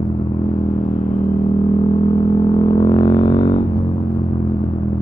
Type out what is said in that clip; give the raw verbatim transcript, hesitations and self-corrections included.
(no speech)